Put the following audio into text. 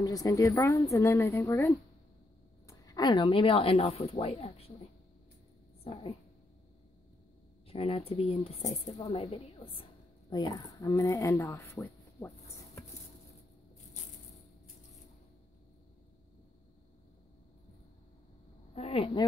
I'm just going to do the bronze and then I think we're good. I don't know, maybe I'll end off with white actually. Sorry. Try not to be indecisive on my videos. But yeah, I'm going to end off with white. Alright, there.